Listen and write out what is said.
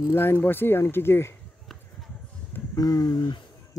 Line बसी अनि के के।